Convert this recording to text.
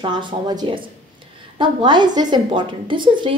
TransformerJS. Now, why is this important? This is